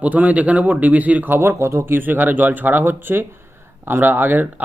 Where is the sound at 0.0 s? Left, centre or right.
Right.